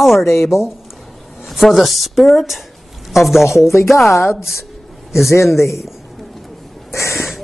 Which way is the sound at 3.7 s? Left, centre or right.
Left.